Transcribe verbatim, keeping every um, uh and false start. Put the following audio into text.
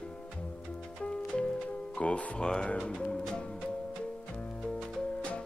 Gå frem.